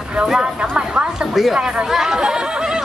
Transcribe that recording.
เพราะว่าน้ำมันว่านสมุนไพรร้อยเก้า